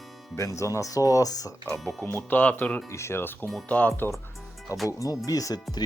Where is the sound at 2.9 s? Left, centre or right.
Left.